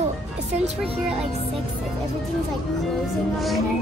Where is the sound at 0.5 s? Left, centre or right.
Centre.